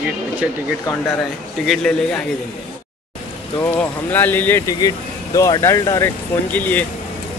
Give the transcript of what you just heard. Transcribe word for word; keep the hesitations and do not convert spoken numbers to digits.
पीछे ticket counter है, ticket ले लेके आगे जाएंगे। तो हमला ले लिए टिकट, दो अडल्ट और एक फ़ोन के लिए।